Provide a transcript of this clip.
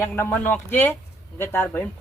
એક નંબર નોખજે કે તાર ભાઈ.